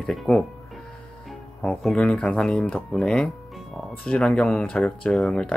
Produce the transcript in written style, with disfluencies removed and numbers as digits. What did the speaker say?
됐고, 공경림 강사님 덕분에 수질환경 자격증을